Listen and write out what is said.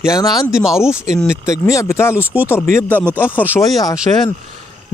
يعني أنا عندي معروف ان التجميع بتاع السكوتر بيبدأ متأخر شوية عشان.